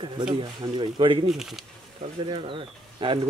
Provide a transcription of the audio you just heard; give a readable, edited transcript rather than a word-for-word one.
बढ़िया। हाँ जी भाई, थुआढ़ी कितनी खुशी? कल ते लेआना।